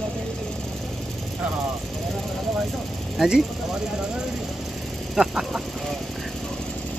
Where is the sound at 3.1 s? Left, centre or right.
Centre.